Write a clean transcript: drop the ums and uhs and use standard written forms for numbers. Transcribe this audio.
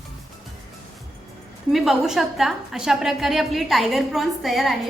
तुम्ही बघू शकता, अशा प्रकारे आपली टायगर प्रॉन्स तयार आहे.